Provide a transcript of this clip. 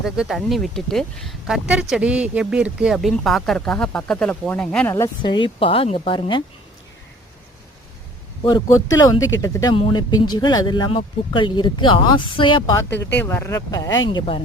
அதுக்கு தண்ணி விட்டுட்டு கத்தரி செடி எப்படி இருக்குது அப்படின்னு பார்க்கறக்காக பக்கத்தில் போனேங்க. நல்லா செழிப்பாக இங்கே பாருங்கள், ஒரு கொத்தில் வந்து கிட்டத்தட்ட 3 பிஞ்சுகள், அது இல்லாமல் பூக்கள் இருக்குது. ஆசையாக பார்த்துக்கிட்டே வர்றப்ப இங்கே பாருங்கள்.